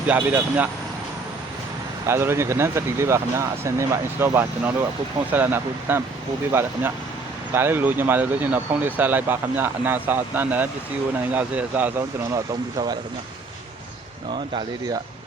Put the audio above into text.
ပြပေးတယ်ခင်ဗျ။ဒါဆိုလို့ရှိရင်ကနန်းစတီလေးပါခင်ဗျ။အစင်လေးပါ install ပါ။ကျွန်တော်တို့အခုဖုန်းဆက်ရတာအခုတန့်ပို့ပေးပါတယ်ခင်ဗျ။ဒါလေးလိုချင်ပါတယ်လို့ရှိရင်တော့ဖုန်းလေးဆက်လိုက်ပါခင်ဗျ။အနာစာတန့်တဲ့ပစ္စည်းကိုနိုင်ကြစေအစားဆုံးကျွန်တော်တို့အသုံးပြုထားပါတယ်ခင်ဗျနော်ဒါလေးတွေက။